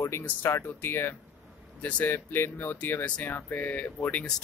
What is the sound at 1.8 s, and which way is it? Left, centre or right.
Speech, centre.